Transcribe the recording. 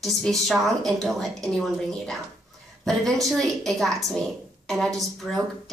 Just be strong and don't let anyone bring you down. But eventually it got to me, and I just broke